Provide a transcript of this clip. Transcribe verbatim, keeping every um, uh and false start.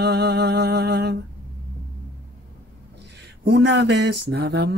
Una vez nada más.